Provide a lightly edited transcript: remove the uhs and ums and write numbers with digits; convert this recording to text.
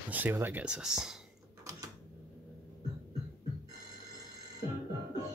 Let's see where that gets us.